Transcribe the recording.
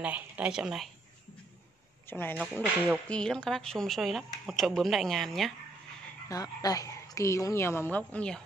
Này, đây chậu này. Chậu này nó cũng được nhiều ki lắm các bác, sum xuôi lắm. Một chậu bướm đại ngàn nhá. Đó, đây, ki cũng nhiều, mầm gốc cũng nhiều.